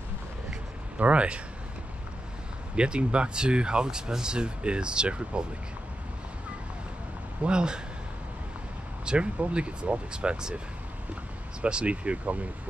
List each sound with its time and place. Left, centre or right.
0.9 s speech: right
2.7 s speech: right
7.4 s speech: right
9.0 s speech: right
11.6 s speech: right